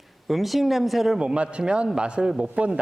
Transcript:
음식 냄새를 못 맡으면 맛을 못 본다.